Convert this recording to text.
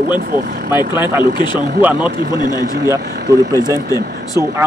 Went for my client allocation who are not even in Nigeria to represent them. So.